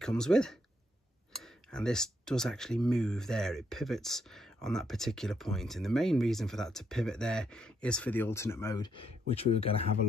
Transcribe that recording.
Comes with, and this does actually move there. It pivots on that particular point, and the main reason for that to pivot there is for the alternate mode, which we were going to have a